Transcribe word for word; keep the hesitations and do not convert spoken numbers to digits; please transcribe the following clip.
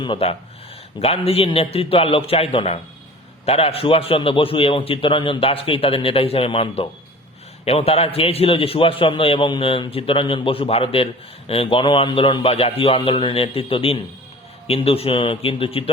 শূন্যতা। গান্ধীজির নেতৃত্ব আর লোক চাইতো না। তারা সুভাষচন্দ্র বসু এবং চিত্তরঞ্জন দাসকেই তাদের নেতা হিসাবে মানত এবং তারা চেয়েছিল যে সুভাষচন্দ্র এবং চিত্তরঞ্জন বসু ভারতের গণ আন্দোলন বা জাতীয় আন্দোলনের নেতৃত্ব দিন। কিন্তু কিন্তু চিত্ত।